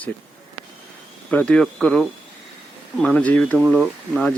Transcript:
ప్రతి ఒక్కరూ మన జీవితంలో, నా.